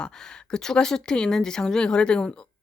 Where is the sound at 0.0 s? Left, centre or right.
Centre.